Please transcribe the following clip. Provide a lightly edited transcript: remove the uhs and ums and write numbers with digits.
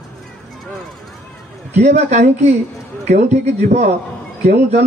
କିଏ ବା କାହିଁକି କେଉଁଠିକି ଯିବ, କେଉଁ ଜନ୍ମ।